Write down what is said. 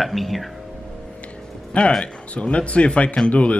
At me here. All right, so let's see if I can do this.